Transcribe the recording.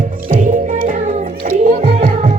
Srikara Sridhara.